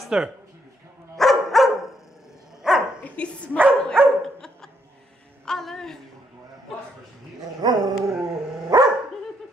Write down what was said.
Buster. He's smiling. Hello.